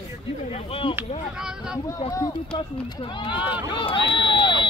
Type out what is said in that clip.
You better keep it up. You just got two new customers.